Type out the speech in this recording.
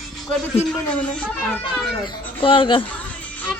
কয়টা তিন বোনে মানে? করগা।